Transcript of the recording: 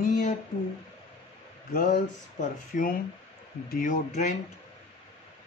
Near to girls perfume, deodorant.